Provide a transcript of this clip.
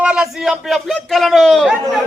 CMPF లెక్కలను.